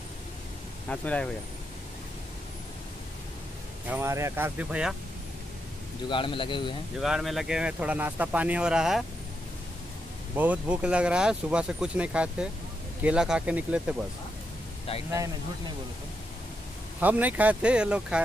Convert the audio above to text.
हाथ मिलाए भैया। हमारे आकाशदीप भैया जुगाड़ में लगे हुए हैं, जुगाड़ में लगे हुए हैं। थोड़ा नाश्ता पानी हो रहा है, बहुत भूख लग रहा है, सुबह से कुछ नहीं खाए थे, केला खा के निकले थे बस। नहीं नहीं, झूठ नहीं बोलो तुम। हम नहीं खाए थे, ये लोग खाए।